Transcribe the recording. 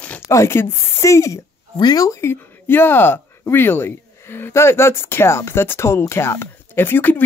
I can see! Really? Yeah, really. That's cap. That's total cap. If you can